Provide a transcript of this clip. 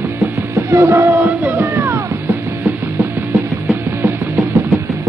Sugar on.